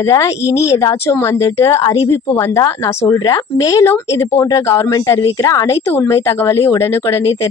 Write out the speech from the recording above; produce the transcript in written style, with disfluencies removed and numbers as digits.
இனி ஏதாச்சும் வந்துட்டு அறிவிப்பு வந்தால் நான் சொல்கிறேன். மேலும் இது போன்ற கவர்மெண்ட் அறிவிக்கிற அனைத்து உண்மை தகவலையும் உடனுக்குடனே.